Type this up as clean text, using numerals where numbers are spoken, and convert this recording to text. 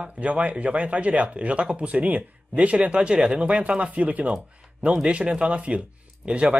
Já vai entrar direto. Ele já está com a pulseirinha, deixa ele entrar direto. Ele não vai entrar na fila aqui não. Não deixa ele entrar na fila. Ele já vai.